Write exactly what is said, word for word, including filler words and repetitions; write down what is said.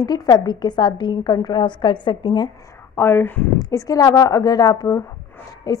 Fabric के साथ भी कंट्रास्ट कर सकती हैं। और इसके अलावा अगर आप इस।